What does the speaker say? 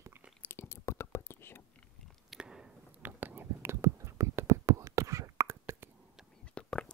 I nie podoba ci się. No to nie wiem, co bym zrobił, to by było troszeczkę takie nie na miejscu, prawda?